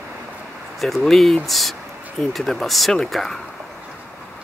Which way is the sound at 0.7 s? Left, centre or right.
Centre.